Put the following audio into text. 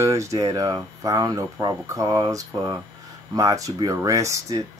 Judge that found no probable cause for Mah to be arrested.